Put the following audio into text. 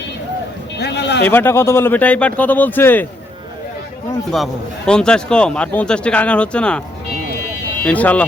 এই পাটটা কত বললো বেটা? এই পাট কত বলছে? বাবু। 50 কম। আর 50 টাকা আগার হচ্ছে না ইনশাল্লাহ।